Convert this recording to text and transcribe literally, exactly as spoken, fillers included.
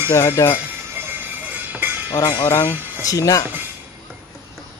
Sudah ada orang-orang Cina.